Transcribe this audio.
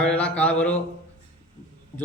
वेळेला काळभैरव.